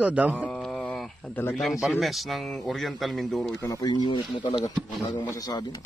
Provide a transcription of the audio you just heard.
William Balmes ng Oriental Mindoro. Ito na po yung unit mo talaga. Wala kang masasabi.